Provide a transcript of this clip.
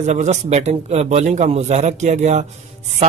ज़बरदस्त batting bowling का मुजाहरा किया गया।